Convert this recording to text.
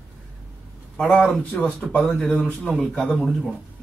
படம் ஆரம்பிச்சு ஃபர்ஸ்ட் 15-20 நிமிஷத்துல உங்களுக்கு கதை முடிஞ்சு போகணும்.